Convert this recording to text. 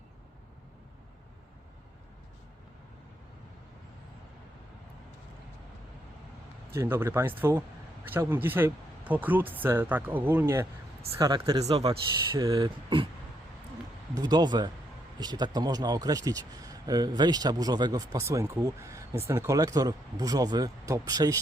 Dzień dobry Państwu. Chciałbym dzisiaj pokrótce, tak ogólnie scharakteryzować budowę, jeśli tak to można określić, wejścia burzowego w Pasłęku. Więc ten kolektor burzowy to przejście.